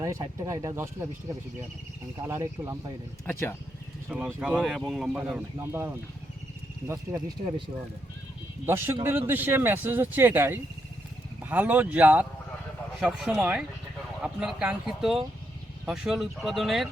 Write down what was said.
60 টাকা, এটা 10 টাকা 20 টাকা বেশি দেওয়া যায়, কারণ কালার একটু লম্বা এটা। আচ্ছা, কালার এবং লম্বা কারণে। লম্বা কারণে 10 টাকা 20 টাকা বেশি পাওয়া যায়। দর্শকদের উদ্দেশ্যে মেসেজ হচ্ছে এটাই, ভালো জাত সবসময় আপনার কাঙ্ক্ষিত ফসল উৎপাদনের।